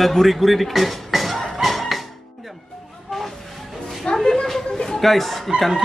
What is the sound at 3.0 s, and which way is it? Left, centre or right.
Vehicle, centre.